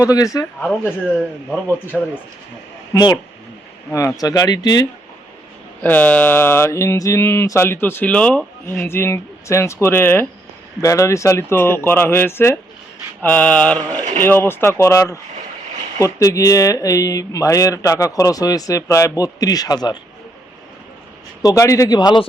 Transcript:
কত গেছে? আরও গেছে, ধরো 32,000 গেছে। মোট। আচ্ছা, গাড়িটি ইঞ্জিন চালিত ছিল, ইঞ্জিন চেঞ্জ করে ব্যাটারি চালিত করা হয়েছে। আর এই অবস্থা করতে গিয়ে এই ভাইয়ের টাকা খরচ হয়েছে প্রায় 32,000। তো গাড়িটা কি ভালো?